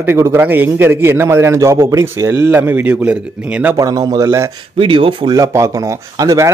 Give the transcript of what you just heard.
கொடுக்குறாங்க, எங்கே இருக்குது, என்ன மாதிரியான ஜாப் ஓப்பனிங்ஸ் எல்லாமே வீடியோக்குள்ளே இருக்குது. நீங்கள் என்ன பண்ணணும், முதல்ல வீடியோவை ஃபுல்லாக பார்க்கணும். அந்த வேலை.